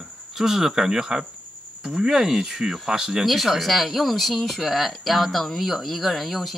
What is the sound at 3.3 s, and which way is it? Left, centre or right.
Speech, centre.